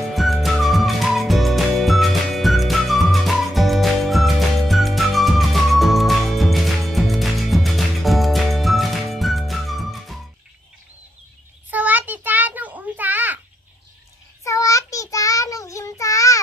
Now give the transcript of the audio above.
สวัสดีจ้า น้องอุ้มจ้า สวัสดีจ้า น้องยิ้มจ้า